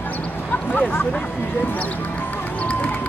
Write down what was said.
Il y a le soleil qui me gêne là.